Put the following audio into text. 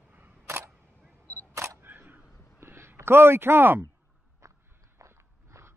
Chloe, come.